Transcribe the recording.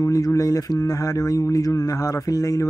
يولج الليل في النهار ويولج النهار في الليل.